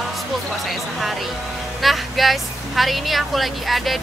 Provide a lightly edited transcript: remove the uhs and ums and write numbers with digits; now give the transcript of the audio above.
Full puasanya sehari. Nah guys, hari ini aku lagi ada